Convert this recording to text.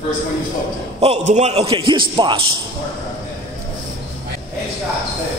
First one you spoke to. Oh, the one, okay, here's Boss. Hey, Scott.